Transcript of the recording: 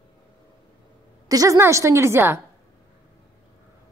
Ты же знаешь, что нельзя.